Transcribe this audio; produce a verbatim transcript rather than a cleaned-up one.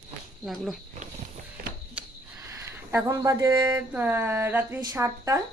লাগলো। এখন বাজে রাত্রি সাতটা।